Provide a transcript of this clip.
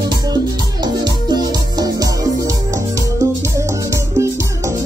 Solo quedan los recuerdos.